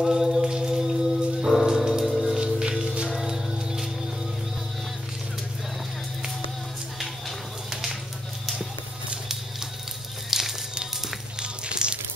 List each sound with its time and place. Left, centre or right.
0.0 s mantra: centre
1.7 s music: centre
10.3 s music: centre
11.3 s a sound: right